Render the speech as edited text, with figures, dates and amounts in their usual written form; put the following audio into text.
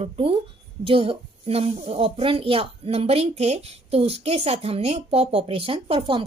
2 जो ऑपरन या नंबरिंग थे तो उसके साथ हमने pop operation perform.